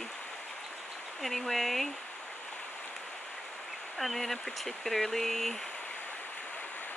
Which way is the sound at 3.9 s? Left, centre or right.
Centre.